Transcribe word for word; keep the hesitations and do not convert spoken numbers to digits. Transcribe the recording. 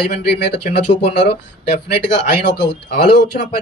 రాజమండ్రి మీద చిన్న చూపు ఉన్నారో డెఫినెట్గా ఆయన ఒక ఆలోచన.